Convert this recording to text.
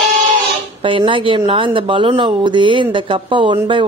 இப்போ என்ன கேம்னா, இந்த பலூனை ஊதி இந்த கப்பை ஒன் பை.